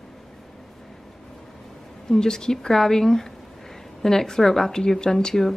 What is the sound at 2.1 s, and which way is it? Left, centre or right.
Speech, centre.